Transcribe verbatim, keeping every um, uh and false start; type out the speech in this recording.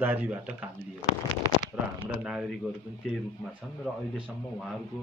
दारीबाट काम लिएका छौँ र हाम्रा नागरिकहरू पनि त्यही रूपमा छन् र अहिलेसम्म उहाँहरूको।